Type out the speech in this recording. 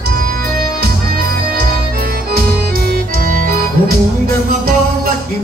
O mundo é uma bola que